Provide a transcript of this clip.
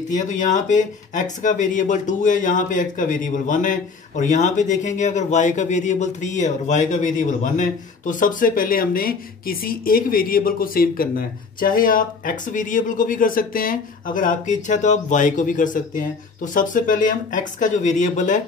है। तो यहाँ पे x का वेरिएबल 2 है, यहाँ पे x का वेरिएबल 1 है, और यहाँ पे देखेंगे अगर y का वेरिएबल 3 है और y का वेरिएबल 1 है, तो सबसे पहले हमने किसी एक वेरिएबल को सेम करना है। चाहे आप x variable को भी कर सकते हैं, अगर आपकी इच्छा है तो आप y को भी कर सकते हैं। तो सबसे पहले हम x का जो वेरिएबल है।